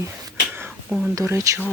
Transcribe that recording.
О, до речі,